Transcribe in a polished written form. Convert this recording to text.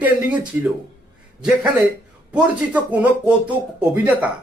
ট্রেন্ডিংয়ে ছিল, যেখানে পরিচিত কোনো কৌতুক অভিনেতা।